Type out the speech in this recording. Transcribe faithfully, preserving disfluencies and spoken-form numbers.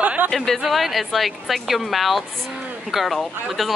Invisalign is like, it's like your mouth's girdle. It doesn't